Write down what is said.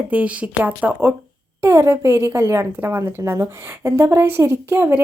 പ്രതീക്ഷിക്കാത്ത ഒട്ടേറെ പേര് കല്യാണത്തിന് വന്നിട്ടുണ്ടായിരുന്നു. എന്താ പറയുക, ശരിക്കും അവർ.